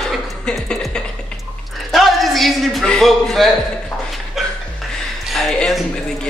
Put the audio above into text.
I just easily provoked, man. I am the.